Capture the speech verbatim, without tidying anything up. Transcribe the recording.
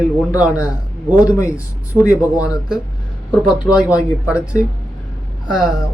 ஒன்றான கோதுமை சூரிய பகவானுக்கு ஒரு பத்து ரூபாய்க்கு வாங்கி படைச்சி.